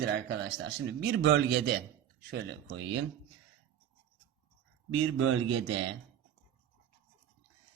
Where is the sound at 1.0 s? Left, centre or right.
Right.